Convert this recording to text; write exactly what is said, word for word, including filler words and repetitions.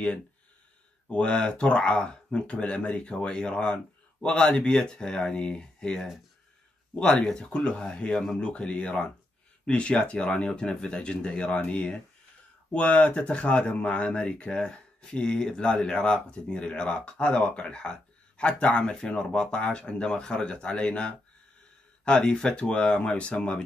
وترعى من قبل أمريكا وإيران، وغالبيتها يعني هي وغالبيتها كلها هي مملوكة لإيران، ميليشيات إيرانية وتنفذ أجندة إيرانية وتتخادم مع أمريكا في إذلال العراق وتدمير العراق. هذا واقع الحال حتى عام ألفين وأربعة عشر عندما خرجت علينا هذه فتوى ما يسمى.